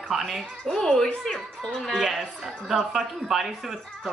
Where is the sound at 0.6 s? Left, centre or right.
Centre.